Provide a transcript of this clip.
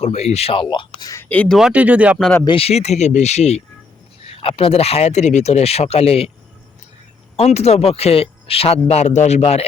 করবে ইনশাআল্লাহ। এই দোয়াটি যদি আপনারা বেশি থেকে বেশি আপনাদের হায়াতের ভিতরে সকালে অন্ততপক্ষে 7 বার, 10 বার,